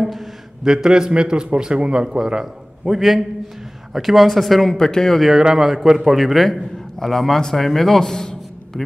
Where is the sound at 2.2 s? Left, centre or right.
Centre.